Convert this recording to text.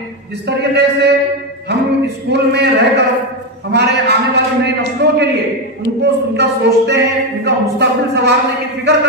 जिस तरीके से हम स्कूल में रहकर हमारे आने वाली नई नस्लों के लिए उनको उनका सोचते हैं, उनका मुस्तकबिल संवारने की फिक्र।